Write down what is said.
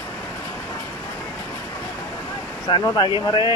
Sa ano tagi mare?